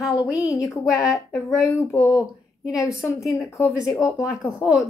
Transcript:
Halloween. You could wear a robe or, you know, something that covers it up like a hood.